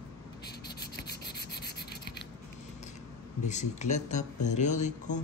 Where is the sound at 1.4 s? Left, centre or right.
Left.